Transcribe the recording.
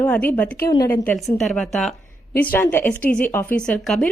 అది బతికే ఉన్నాడని తెలిసిన తర్వాత విశ్రాంత ఎస్టీజీ ఆఫీసర్ కబీర్.